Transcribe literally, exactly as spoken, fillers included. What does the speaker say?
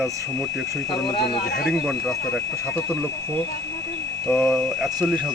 সমূহ টেকসইকরণের জন্য যে হেডিং বন্ড রাস্তার একটা সাতাত্তর লক্ষ একচল্লিশ হাজার।